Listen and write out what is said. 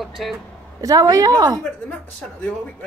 Is that where you are? We went to the Mecca Centre the other week.